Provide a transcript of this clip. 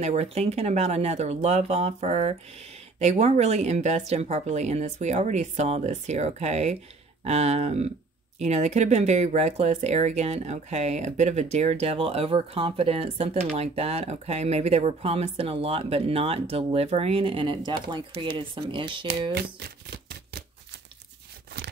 They were thinking about another love offer. They weren't really investing properly in this. We already saw this here, okay? You know, they could have been very reckless, arrogant, okay? A bit of a daredevil, overconfident, something like that, okay? Maybe they were promising a lot but not delivering, and it definitely created some issues.